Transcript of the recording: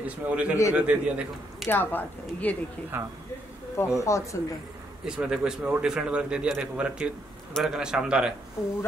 इसमें original mirror दे दिया, देखो क्या बात है, ये देखिए। हाँ, बहुत सुंदर। इसमें देखो, इसमें और डिफरेंट वर्क दे दिया, देखो वर्क ना शानदार है। पूरा।